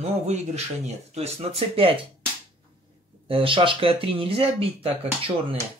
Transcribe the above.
Но выигрыша нет. То есть на c5 шашкой а3 нельзя бить, так как черные.